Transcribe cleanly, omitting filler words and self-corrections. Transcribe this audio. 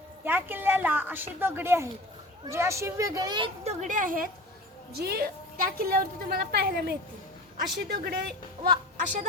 या किल्ल्याला अशी दगडे आहेत, म्हणजे अशी वेगळी एक दगडे आहेत जी त्या किल्ल्यावरती तुम्हाला पाहायला मिळतील. अशी दगडे व अशा.